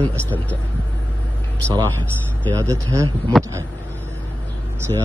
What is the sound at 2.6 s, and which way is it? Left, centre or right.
Speech, centre.